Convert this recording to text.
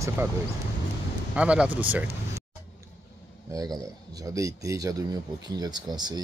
Você tá doido. Mas vai dar tudo certo. É, galera, já deitei, já dormi um pouquinho, já descansei.